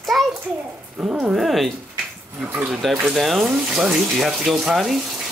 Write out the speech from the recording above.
Diaper. Oh, yeah. You put your diaper down. Buddy, do you have to go potty?